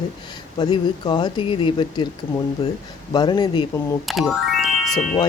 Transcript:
பதிவு. கார்த்திகை தீபத்திற்கு முன்பு பரணி தீபம் முக்கியம். செவ்வாய்.